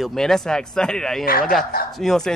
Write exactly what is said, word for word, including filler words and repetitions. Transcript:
Man, that's how excited I am. I got, you know what I'm saying?